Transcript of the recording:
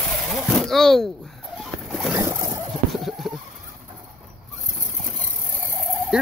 Oh!